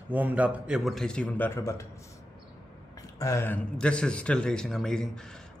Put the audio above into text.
Warmed up, it would taste even better, but this is still tasting amazing.